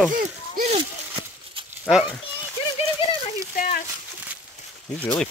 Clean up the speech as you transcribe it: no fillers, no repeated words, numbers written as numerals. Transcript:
Get him. Get him, get him, get him. He's fast. He's really